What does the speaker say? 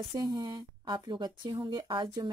कैसे हैं आप लोग? अच्छे होंगे। आज जो मैं